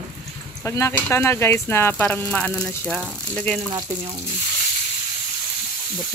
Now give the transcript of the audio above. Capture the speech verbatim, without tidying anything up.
Pag nakita na guys na parang maano na siya, ilagay na natin yung buto.